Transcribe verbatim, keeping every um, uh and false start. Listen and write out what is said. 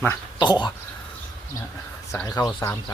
มาต่อ เนี่ยสายเข้าสาม